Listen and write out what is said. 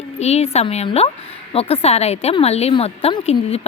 ఈ సమయంలో ఒకసారి అయితే మళ్ళీ మొత్తం కిందిది.